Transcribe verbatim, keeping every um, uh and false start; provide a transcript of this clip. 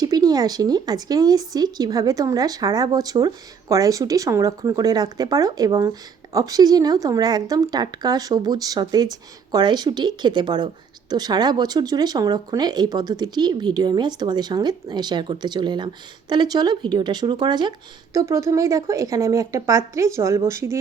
Recipe নিয়ে আসিনি, আজকে নিয়ে এসেছি কিভাবে তোমরা সারা বছর কড়াইশুঁটি সংরক্ষণ করে রাখতে পারো এবং অফ সিজনেও তোমরা একদম টাটকা সবুজ সতেজ কড়াইশুঁটি খেতে পারো। তো সারা বছর জুড়ে সংরক্ষণের এই পদ্ধতিটি ভিডিও আমি আজ তোমাদের সঙ্গে শেয়ার করতে চলে এলাম। তাহলে চলো ভিডিওটা শুরু করা যাক। তো প্রথমেই দেখো, এখানে আমি একটা পাত্রে জল বসিয়ে দিয়ে।